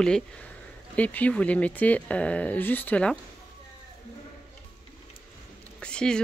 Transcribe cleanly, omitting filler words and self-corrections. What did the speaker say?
Et puis vous les mettez juste là. 6